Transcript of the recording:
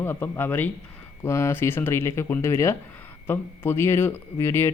അപ്പം അവരെയും സീസൺ 3യിലേക്ക് കൊണ്ടുവരിക. അപ്പം പുതിയൊരു വീഡിയോ.